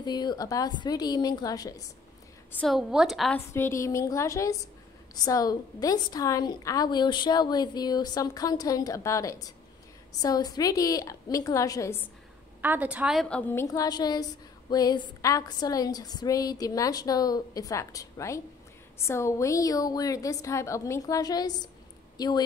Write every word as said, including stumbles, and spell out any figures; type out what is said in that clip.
You about three D mink lashes. So what are three D mink lashes? So this time I will share with you some content about it. So three D mink lashes are the type of mink lashes with excellent three-dimensional effect, right? So when you wear this type of mink lashes, you will